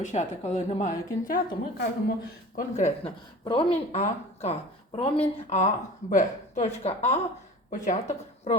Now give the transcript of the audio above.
Початок, але немає кінця, то ми кажемо конкретно: промінь АК, промінь АБ, точка А, початок.